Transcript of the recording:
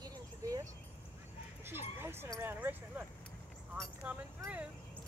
Get into this. She's racing around and racing. Look, I'm coming through.